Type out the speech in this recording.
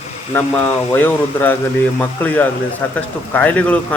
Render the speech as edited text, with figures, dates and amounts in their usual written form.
ನಮ್ಮ ವಯೋವೃದ್ಧರಾಗಲಿ, ಮಕ್ಕಳಿಗಾಗಲಿ ಸಾಕಷ್ಟು ಕಾಯಿಲೆಗಳು.